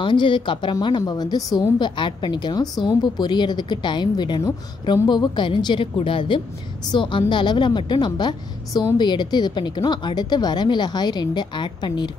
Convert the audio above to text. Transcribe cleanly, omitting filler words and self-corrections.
காஞ்சதுக்கு அப்புறமா நம்ம வந்து சோம்பு ஆட் பண்ணிக்கிறோம். சோம்பு பொரியறதுக்கு டைம் விடணும், ரொம்பவும் கரிஞ்சிடக்கூடாது. ஸோ அந்த அளவில் மட்டும் நம்ம சோம்பு எடுத்து இது பண்ணிக்கணும். அடுத்து வரமிளகாய் 2 ஆட் பண்ணியிருக்கோம்.